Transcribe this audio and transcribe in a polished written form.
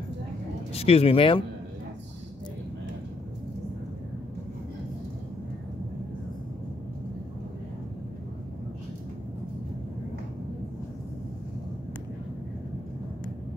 Excuse me, ma'am.